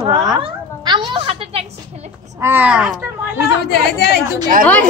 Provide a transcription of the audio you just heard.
আম্মু হাতের ট্যাক্সি খেলে। হ্যাঁ।